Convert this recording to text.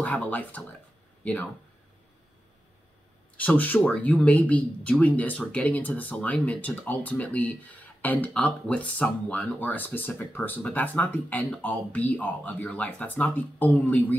Have a life to live, you know? So sure, you may be doing this or getting into this alignment to ultimately end up with someone or a specific person, but that's not the end all be all of your life. That's not the only reason.